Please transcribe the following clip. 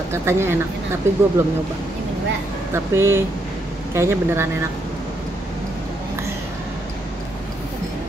Katanya enak, tapi gue belum nyoba. Tapi kayaknya beneran enak.